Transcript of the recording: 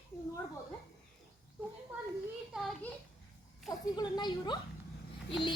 ನೀವು ನೋಡ್ಬೋದು, ತುಂಬ ನೀಟಾಗಿ ಸಸಿಗಳನ್ನ ಇವರು ಇಲ್ಲಿ.